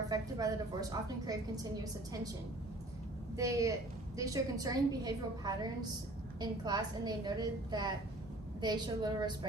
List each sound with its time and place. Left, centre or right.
0.1 s a woman's voice: centre
3.3 s a woman's voice: centre